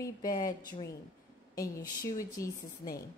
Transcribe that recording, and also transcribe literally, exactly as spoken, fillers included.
Bad dream in Yeshua Jesus' name.